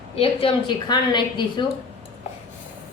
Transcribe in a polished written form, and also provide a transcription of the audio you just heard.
1 ચમચી ખાંડ નાખી દઈશું.